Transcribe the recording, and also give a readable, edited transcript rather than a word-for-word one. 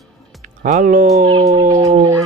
Halo.